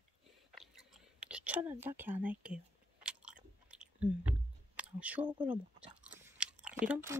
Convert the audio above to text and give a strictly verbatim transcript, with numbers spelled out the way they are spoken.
추천은 딱히 안 할게요. 음, 그냥 추억으로 먹자. 이런.